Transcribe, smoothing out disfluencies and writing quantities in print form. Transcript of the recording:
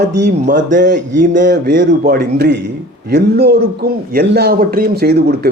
ஜாதி மத இன வேறுபாடின்றி எல்லோருக்கும் எல்லாவற்றையும் செய்து கொடுக்க.